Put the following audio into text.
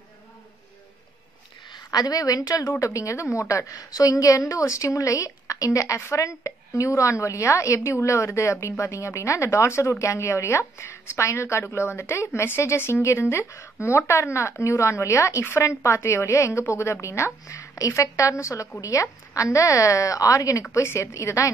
அதுவே ventral root அப்படிங்கிறது motor. So இங்கேருந்து ஒரு ஸ்டிமுலை இந்த எஃபரண்ட் நியூரான் வழியாக எப்படி உள்ளே வருது அப்படின்னு பார்த்தீங்க அப்படின்னா இந்த dorsal root ganglia வழியாக ஸ்பைனல் கார்டுக்குள்ளே வந்துட்டு மெசேஜஸ் இங்கேருந்து மோட்டார் நியூரான் வழியாக இஃபரண்ட் பாத்வே வழியாக எங்கே போகுது அப்படின்னா இஃபெக்டார்னு சொல்லக்கூடிய அந்த ஆர்கனுக்கு போய் சேருது. இதுதான்.